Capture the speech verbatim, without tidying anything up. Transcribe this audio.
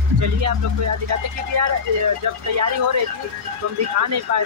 चलिए आप लोग को यार दिखाते हैं, क्योंकि यार जब तैयारी हो रही थी तो हम दिखा नहीं पाए।